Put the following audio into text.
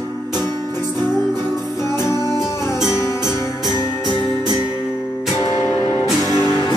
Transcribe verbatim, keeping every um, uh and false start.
Please don't go far.